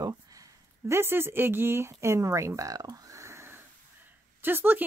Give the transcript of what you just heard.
This is Iggy in Rainbow. Just looking